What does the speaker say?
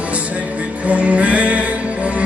Sei qui con me.